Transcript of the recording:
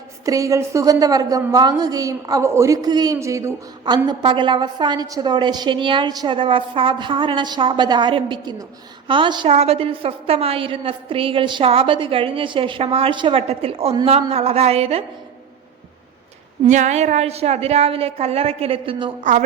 സ്ത്രീകൾ സുഗന്ധവർഗം വാങ്ങുകയും അവ ഒരുക്കുകയും ചെയ്തു. അന്ന് പകൽ അവസാനിച്ചതോടെ ശനിയാഴ്ച അഥവാ സാധാരണ ശാബത്ത് ആരംഭിക്കുന്നു. ആ ശാബത്തിൽ സ്വസ്ഥമായിരുന്ന സ്ത്രീകൾ ശാബത്ത് കഴിഞ്ഞ ശേഷം ആഴ്ചവട്ടത്തിൽ ഒന്നാം നാൾ, അതായത് ഞായറാഴ്ച അതിരാവിലെ കല്ലറയ്ക്കലെത്തുന്നു.